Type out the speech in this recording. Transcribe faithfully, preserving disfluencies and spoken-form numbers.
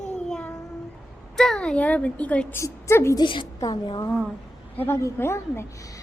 자, 여러분 이걸 진짜 믿으셨다면 대박이고요. 네.